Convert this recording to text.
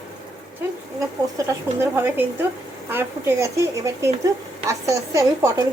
এবার পোস্তটা সুন্দরভাবে কিন্তু আর ফুটে গেছে। এবার কিন্তু আস্তে আস্তে আমি পটল।